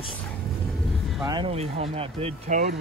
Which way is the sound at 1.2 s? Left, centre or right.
Centre.